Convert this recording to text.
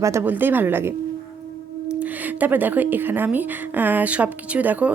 পাতা বলতেই ভালো লাগে। তারপর দেখো এখানে আমি সব কিছু দেখো।